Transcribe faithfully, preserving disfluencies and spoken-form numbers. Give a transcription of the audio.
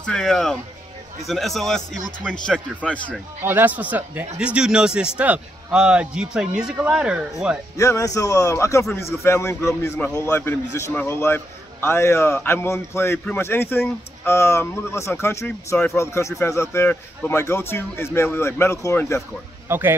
It's a, um, it's an S L S Evil Twin Schecter, five string. Oh, that's what's up. This dude knows his stuff. Uh, do you play music a lot or what? Yeah, man. So um, I come from a musical family. Grew up music my whole life. Been a musician my whole life. I, uh, I'm willing to play pretty much anything. Um, a little bit less on country. Sorry for all the country fans out there. But my go-to is mainly like metalcore and deathcore. Okay.